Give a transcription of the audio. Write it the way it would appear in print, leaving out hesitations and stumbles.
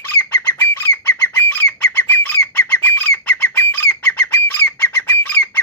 (no speech)